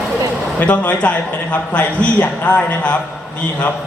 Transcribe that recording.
ไม่ต้องน้อยใจไปนะครับ ใครที่อยากได้นะครับ นี่ครับ